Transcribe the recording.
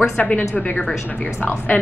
Or stepping into a bigger version of yourself. And